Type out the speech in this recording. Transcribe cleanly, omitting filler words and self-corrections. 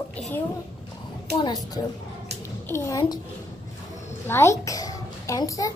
If you want us to. And like and subscribe.